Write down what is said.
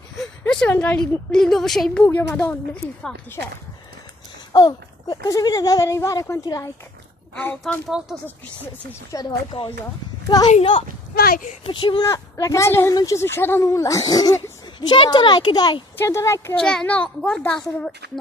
Adesso andrà lì dove c'è il buio, madonna. Sì, infatti, cioè. Oh, questo video deve arrivare a quanti like? A 88 se succede qualcosa. Vai, no, vai, facciamo una... La meglio che non ci succeda nulla. 100 like, dai, 100 like. Cioè, no, guardate dove... No.